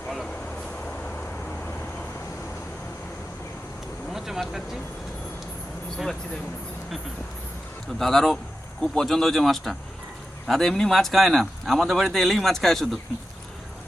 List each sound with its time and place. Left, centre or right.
0.9 s vehicle: centre
4.1 s vehicle: centre
7.9 s speech: centre